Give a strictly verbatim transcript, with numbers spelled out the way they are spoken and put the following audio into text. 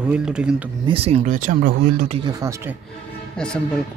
Wheel দুটি কিন্তু missing রয়েছে। আমরা হুইল দুটিকে ফার্স্টে অ্যাসেম্বল।